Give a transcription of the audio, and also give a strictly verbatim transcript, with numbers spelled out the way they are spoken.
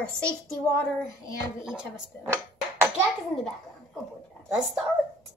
Safety water, and we each have a spoon. Jack is in the background. Good boy, Jack. Let's start.